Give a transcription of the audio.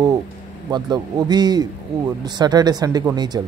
मतलब वो भी सैटरडे संडे को नहीं चलता।